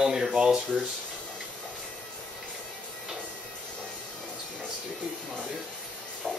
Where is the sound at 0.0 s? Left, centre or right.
Centre.